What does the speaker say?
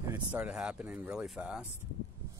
And it started happening really fast.